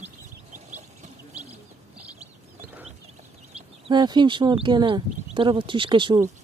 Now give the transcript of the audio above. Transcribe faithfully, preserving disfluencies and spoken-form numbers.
ما في مشوار جنة ضربت شكشو.